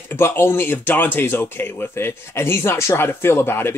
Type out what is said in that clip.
But only if Dante's okay with it. And he's not sure how to feel about it.